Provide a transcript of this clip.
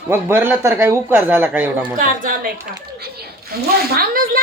मग भरलं तर काही उपकार झाला का एवढा मोठा? उपकार झालाय का? रोज भांडणच.